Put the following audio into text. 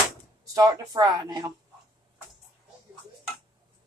Start to fry now.